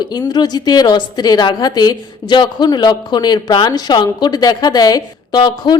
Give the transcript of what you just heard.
ইন্দ্রজিতের অস্ত্রের আঘাতে যখন লক্ষ্মণের প্রাণ সংকট দেখা দেয়, তখন